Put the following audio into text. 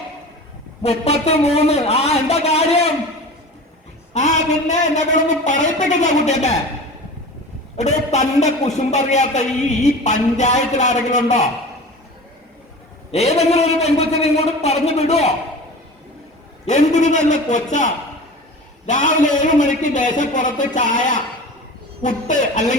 33. ആ, എന്താ കാര്യം? ആ, പിന്നെ എന്നെ കൊണ്ടൊന്നും പറയത്തൊക്കെ കുട്ടിയല്ലേ. എടോ, തന്റെ കുശുമ്പറിയാത്ത ഈ പഞ്ചായത്തിൽ ആരെങ്കിലും ഉണ്ടോ? ഏതെങ്കിലും ഒരു പെൺകൊച്ചിനെ ഇങ്ങോട്ട് പറഞ്ഞു വിടുവോ? എന്തിനു തന്നെ കൊച്ച? രാവിലെ 7 മണിക്ക് ദേശപ്പുറത്ത് ചായ, പുട്ട് അല്ലെങ്കിൽ.